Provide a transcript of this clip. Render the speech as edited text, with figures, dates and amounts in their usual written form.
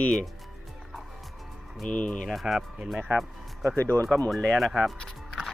นี่นะครับ เห็นไหมครับ ก็คือโดรนก็หมุนแล้วนะครับ